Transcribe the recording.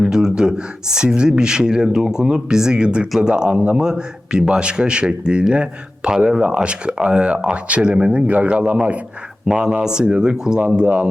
Güldürdü. Sivri bir şeyle dokunup bizi gıdıkladı anlamı bir başka şekliyle para ve aşk, akçelemenin gagalamak manasıyla da kullandığı.